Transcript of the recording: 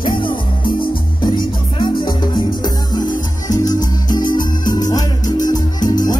Benito Fernández.